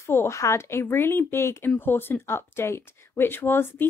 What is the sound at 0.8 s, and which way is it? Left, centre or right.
Speech, left.